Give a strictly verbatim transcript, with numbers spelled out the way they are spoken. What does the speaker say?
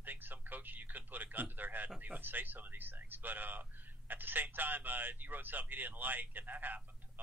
Think some coaches, you couldn't put a gun to their head and they would say some of these things. But uh, at the same time, uh, if you wrote something he didn't like, and that happened.